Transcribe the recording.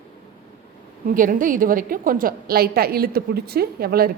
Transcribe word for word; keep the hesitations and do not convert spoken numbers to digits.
இங்கேருந்து இது வரைக்கும் கொஞ்சம் லைட்டாக இழுத்து பிடிச்சி எவ்வளோ இருக்குது.